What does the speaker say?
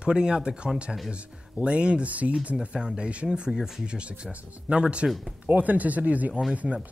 Putting out the content is laying the seeds and the foundation for your future successes. Number two, authenticity is the only thing that